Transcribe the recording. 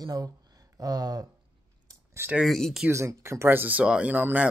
stereo EQs and compressors. So, you know, I'm gonna have